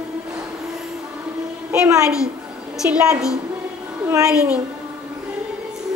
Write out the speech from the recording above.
ए मारी चिल्ला दी, मारी नहीं।